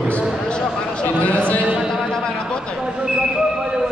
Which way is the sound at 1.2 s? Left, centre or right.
Left.